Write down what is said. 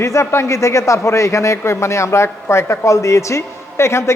Reserve ট্যাঙ্কি থেকে তারপরে এখানে মানে আমরা কয়েকটা কল দিয়েছি, এখান থেকে।